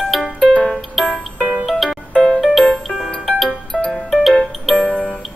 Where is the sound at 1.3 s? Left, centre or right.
Right.